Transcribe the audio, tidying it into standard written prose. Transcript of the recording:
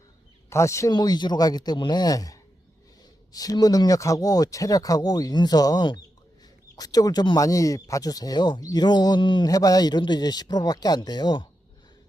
다 실무 위주로 가기 때문에 실무 능력하고 체력하고 인성 그쪽을 좀 많이 봐주세요. 이론 해봐야 이론도 이제 10%밖에 안 돼요.